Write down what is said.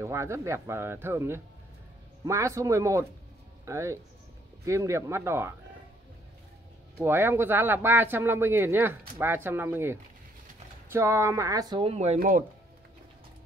Hoa rất đẹp và thơm nhé. Mã số 11. Đấy, kim điệp mắt đỏ. Của em có giá là 350.000 nhé, 350.000. Cho mã số 11.